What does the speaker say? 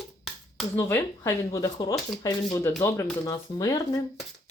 З новим, хай він буде хорошим, хай він буде добрим до нас, мирним.